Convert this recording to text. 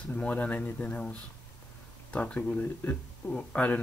More than anything else. Tactically, I don't.